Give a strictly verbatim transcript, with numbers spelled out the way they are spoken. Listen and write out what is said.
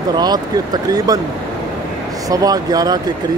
रात के तकरीबन सवा ग्यारह के करीब।